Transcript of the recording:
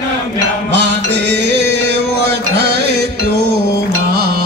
Mahadev દૈત્યો.